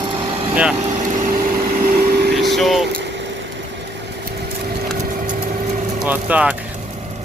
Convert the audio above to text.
Я пішов. Отак.